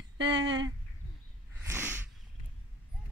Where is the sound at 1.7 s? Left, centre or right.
Centre.